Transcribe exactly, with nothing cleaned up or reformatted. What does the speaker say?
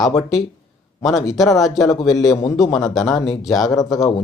కాబట్టి మనం ఇతర రాజ్యాలకు వెళ్ళే ముందు మన ధనాన్ని జాగ్రత్తగా.